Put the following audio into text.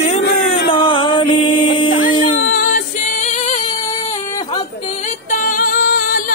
Simnani. तलाशे Haq.